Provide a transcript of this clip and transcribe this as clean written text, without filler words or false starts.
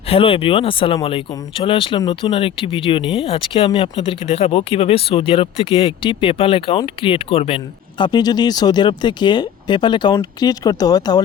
Hello everyone, আসসালামু আলাইকুম। চলে আসলাম নতুন আরেকটি ভিডিও নিয়ে। আজকে আমি আপনাদেরকে দেখাবো কিভাবে সৌদি আরব থেকে একটি PayPal account create করবেন। আপনি যদি সৌদি আরব থেকে PayPal account create করতে হয়, তাহলে